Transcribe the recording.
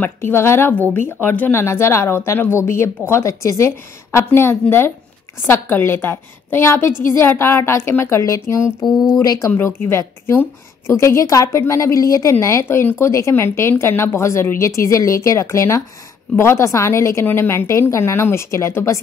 मट्टी वगैरह वो भी, और जो ना नज़र आ रहा होता है ना वो भी ये बहुत अच्छे से अपने अंदर सक कर लेता है। तो यहाँ पे चीज़ें हटा हटा के मैं कर लेती हूँ पूरे कमरों की वैक्यूम, क्योंकि ये कारपेट मैंने अभी लिए थे नए, तो इनको देखें मेंटेन करना बहुत ज़रूरी है। चीज़ें लेके रख लेना बहुत आसान है, लेकिन उन्हें मेंटेन करना ना मुश्किल है। तो बस।